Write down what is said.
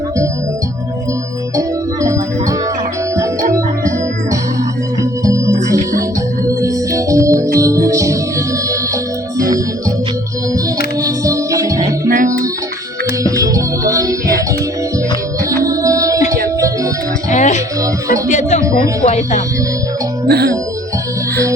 นั่ง เออ เปลี่ยนทรงผมป่วยซ้ำ